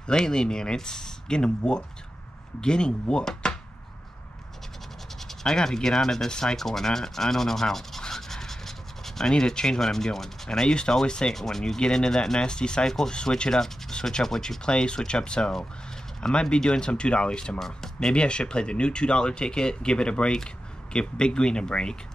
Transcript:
Lately, man, it's getting whooped. Getting whooped. I got to get out of this cycle, and I don't know how. I need to change what I'm doing. And I used to always say, when you get into that nasty cycle, switch it up. Switch up what you play, switch up. So I might be doing some $2 tomorrow. Maybe I should play the new $2 ticket, give it a break, give Big Green a break.